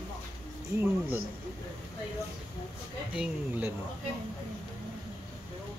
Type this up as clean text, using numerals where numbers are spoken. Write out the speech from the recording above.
England. England.